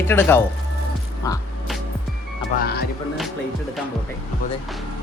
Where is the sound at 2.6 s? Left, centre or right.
Left.